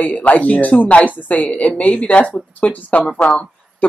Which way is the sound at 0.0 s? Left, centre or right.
Left.